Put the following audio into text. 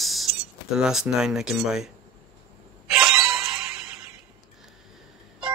The last 9 I can buy.